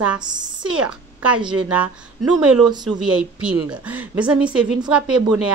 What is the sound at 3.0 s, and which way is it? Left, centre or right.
A woman's voice, centre.